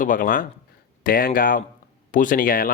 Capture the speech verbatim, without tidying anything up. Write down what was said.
பார்க்கலாம். தேங்காய், பூசணிக்காயெல்லாம்.